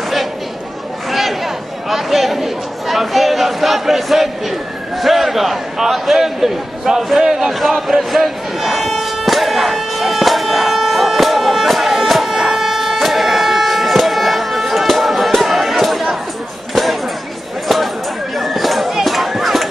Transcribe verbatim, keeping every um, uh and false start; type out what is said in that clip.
Sergas, atende, Salceda está presente. Sergas, atende, Salceda está presente. Sergas, escoita, o pobo está en loita. Sergas, escoita, o pobo está en loita.